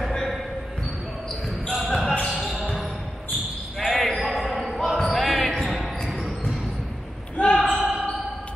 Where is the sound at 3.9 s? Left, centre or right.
Centre.